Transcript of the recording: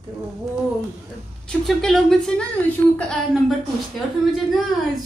तो वो छुप छुप के लोग मुझसे ना शू का नंबर पूछते हैं और फिर मुझे ना।